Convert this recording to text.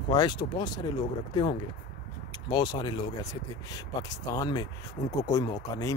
ख्वाहिश तो बहुत सारे लोग रखते होंगे, बहुत सारे लोग ऐसे थे पाकिस्तान में, उनको कोई मौका नहीं।